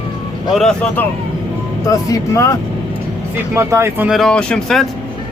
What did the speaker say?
Oraz oto ta Sipma Typhoon R800.